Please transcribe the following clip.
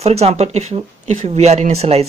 For example, if we are initializing